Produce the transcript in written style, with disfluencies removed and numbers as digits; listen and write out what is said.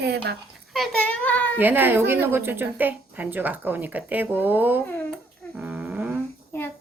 대박. 헐, 대박. 예나 여기 있는 것 좀 떼. 반죽 아까우니까 떼고. 야.